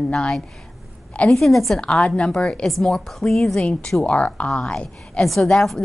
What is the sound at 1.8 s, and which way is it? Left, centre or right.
A woman's voice, centre.